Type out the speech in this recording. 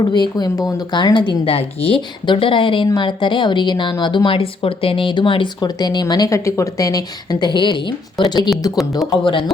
ಬೇಕು ಎಂಬ ಒಂದು ಕಾರಣದಿಂದಾಗಿ ದೊಡ್ಡರಾಯರು ಏನು ಮಾಡ್ತಾರೆ, ಅವರಿಗೆ ನಾನು ಅದು ಮಾಡಿಸಿಕೊಡ್ತೇನೆ, ಇದು ಮಾಡಿಸಿಕೊಡ್ತೇನೆ, ಮನೆ ಕಟ್ಟಿಕೊಡ್ತೇನೆ ಅಂತ ಹೇಳಿ ಅವರ ಜೊತೆಗೆ ಇದ್ದುಕೊಂಡು ಅವರನ್ನು.